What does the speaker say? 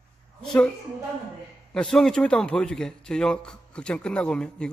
나 수영이 좀 이따 한번 보여주게. 저 영화 극장 끝나고 오면 이거.